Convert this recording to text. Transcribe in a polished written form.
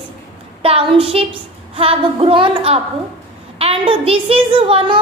Townships have grown up, and this is one.